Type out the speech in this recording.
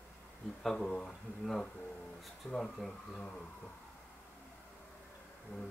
입하고 눈하고 수주방 때문에 고생하고 있고. 오늘.